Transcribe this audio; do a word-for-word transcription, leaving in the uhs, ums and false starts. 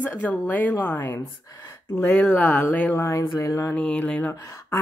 The ley lines. Layla, ley lines, Leilani, Layla.